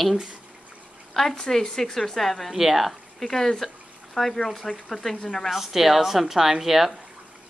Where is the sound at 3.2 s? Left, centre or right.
Centre.